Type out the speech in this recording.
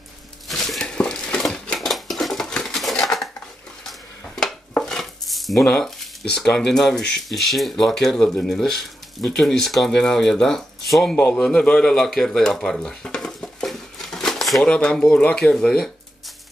Buna İskandinav işi lakerda denilir. Bütün İskandinavya'da son balığını böyle lakerda yaparlar. Sonra ben bu lakerdayı